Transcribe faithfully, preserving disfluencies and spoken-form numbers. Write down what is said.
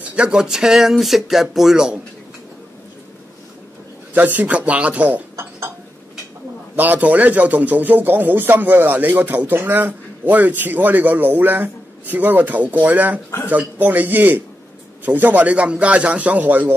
一個青色嘅背囊，就涉及華佗。華佗咧就同曹操講好心，佢話嗱，你個頭痛咧，我可以切開你個腦咧，切開個頭蓋咧，就幫你醫。曹操話你個冚家鏟想害我。